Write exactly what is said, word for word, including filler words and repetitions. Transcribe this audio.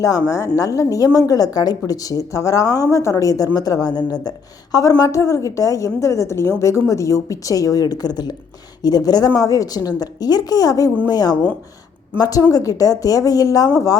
இல்லாமல் நல்ல நியமங்களை கடைப்பிடிச்சி தவறாமல் தன்னுடைய தர்மத்தில் வாழ்ந்துட்டு இருந்தார். அவர் மற்றவர்கிட்ட எந்த விதத்துலேயும் வெகுமதியோ பிச்சையோ எடுக்கிறதில்ல. இதை விரதமாகவே வச்சுட்டு இருந்தார். இயற்கையாகவே உண்மையாகவும் மற்றவங்க கிட்ட தேவையில்லாமல் வா.